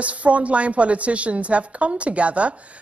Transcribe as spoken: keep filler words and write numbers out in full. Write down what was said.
Frontline politicians have come together.